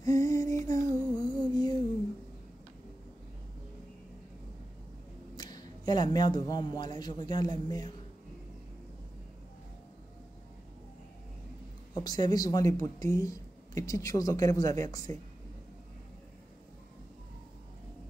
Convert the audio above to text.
And in awe of you. Il y a la mer devant moi, là. Je regarde la mer. Observez souvent les beautés, les petites choses auxquelles vous avez accès.